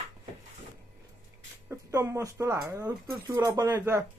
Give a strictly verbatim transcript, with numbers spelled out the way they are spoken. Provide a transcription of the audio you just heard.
एकदम मस्त लागेको चिउरा बनाएछ।